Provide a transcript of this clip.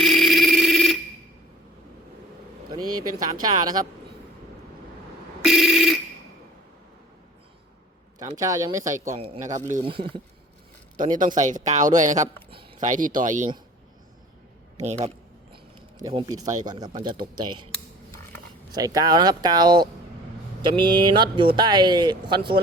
ตัวนี้เป็นสามช่านะครับ สามช่ายังไม่ใส่กล่องนะครับ ลืม ตัวนี้ต้องใส่กาวด้วยนะครับ สายที่ต่อยิง นี่ครับ เดี๋ยวผมปิดไฟก่อนครับ มันจะตกใจ ใส่กาวนะครับ กาวจะมีน็อตอยู่ใต้คอนโซล